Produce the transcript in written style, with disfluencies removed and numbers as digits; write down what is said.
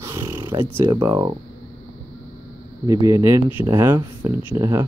I'd say about maybe an inch and a half, an inch and a half.